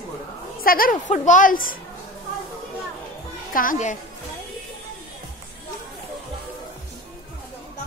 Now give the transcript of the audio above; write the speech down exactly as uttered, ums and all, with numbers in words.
सागर footballs कहाँ गए?